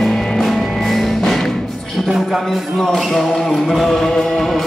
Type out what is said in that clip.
Skrzydełka mnie znoszą w mrok.